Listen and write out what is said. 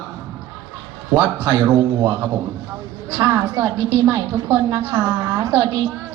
วัดไผ่โรงงัวครับผม ค่ะ สวัสดีปีใหม่ทุกคนนะคะ สวัสดี